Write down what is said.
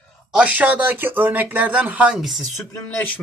Aşağıdaki örneklerden hangisi süblimleşme